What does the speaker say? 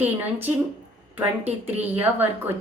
నుంచి 23 ఇయర్ వరకు.